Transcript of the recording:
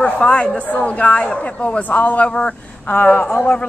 Fine. This little guy, the pit bull, was all over.